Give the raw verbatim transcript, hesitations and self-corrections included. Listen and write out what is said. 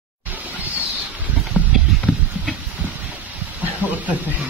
Вот это.